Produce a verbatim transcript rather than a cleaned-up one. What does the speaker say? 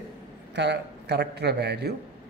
Correct value.